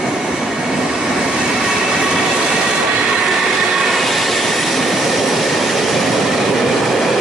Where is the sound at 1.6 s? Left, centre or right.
Centre.